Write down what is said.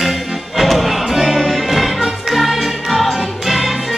Ona mówi, Nie bądź frajer, bo i mnie.